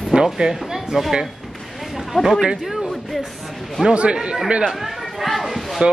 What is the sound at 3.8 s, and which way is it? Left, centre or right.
Speech, right.